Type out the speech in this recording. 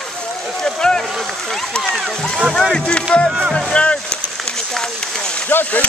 Let's get back. Get ready, defense. Justin.